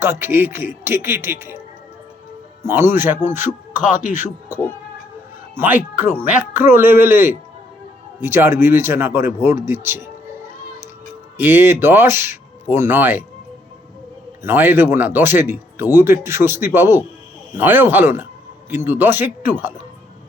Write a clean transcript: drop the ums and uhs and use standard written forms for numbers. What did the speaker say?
খেয়ে খেয়ে ঠেকে ঠেকে মানুষ এখন সূক্ষ্মাতি সূক্ষ্ম মাইক্রো ম্যাক্রো লেভেলে বিচার বিবেচনা করে ভোট দিচ্ছে। এ 10 ও 9, 9 দেবো না 10-এ দিই, তবুও তো একটু স্বস্তি পাবো। 9ও ভালো না, কিন্তু 10 একটু ভালো।